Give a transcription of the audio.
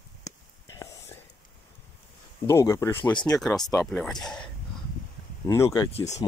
Долго пришлось снег растапливать. Ну, какие